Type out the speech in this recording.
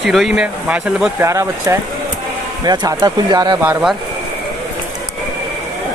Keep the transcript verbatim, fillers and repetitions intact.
सिरोही में माशाल्लाह बहुत प्यारा बच्चा है। मेरा छाता खुल जा रहा है बार बार।